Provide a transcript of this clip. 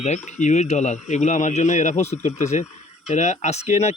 দেখ, US dollar, এগুলো আমার জন্য এরা প্রস্তুত করতেছে। এরা আজকে না।